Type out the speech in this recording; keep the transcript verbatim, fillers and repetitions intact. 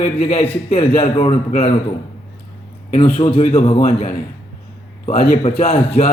એક જગ્યાએ સિત્તેર હજાર કરોડ પકડાયું હતું, એનું શું થયું તો ભગવાન જાણે. તો આજે પચાસ હજાર.